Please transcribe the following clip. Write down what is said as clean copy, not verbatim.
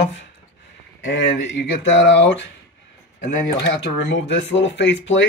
And you get that out, and then you'll have to remove this little faceplate.